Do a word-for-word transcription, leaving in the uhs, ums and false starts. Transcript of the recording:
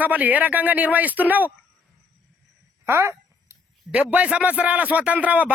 సభలు ఏ రకంగా నిర్వహిస్తున్నావు? డెబ్బై సంవత్సరాల స్వతంత్ర.